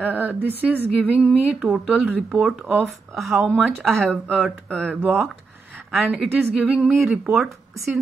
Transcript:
This is giving me total report of how much I have walked, and it is giving me report since.